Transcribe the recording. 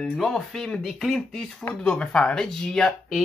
Il nuovo film di Clint Eastwood dove fa regia e